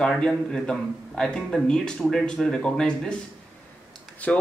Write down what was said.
Circadian rhythm. I think the NEET students will recognize this. So